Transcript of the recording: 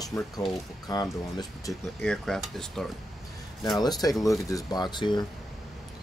Customer code for Condor on this particular aircraft is 30. Now let's take a look at this box here.